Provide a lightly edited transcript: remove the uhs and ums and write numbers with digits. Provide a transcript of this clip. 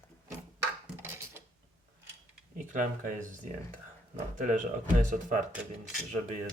I klamka jest zdjęta. No tyle, że okno jest otwarte, więc żeby je